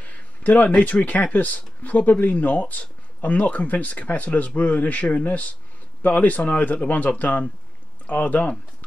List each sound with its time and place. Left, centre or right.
0.0 s speech: left